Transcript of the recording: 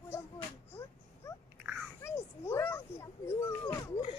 Manis.